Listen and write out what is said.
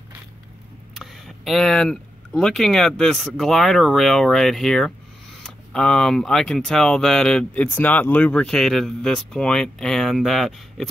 And looking at this glider rail right here, I can tell that it's not lubricated at this point and that it's